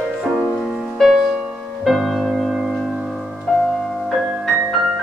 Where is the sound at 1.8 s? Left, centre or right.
Centre.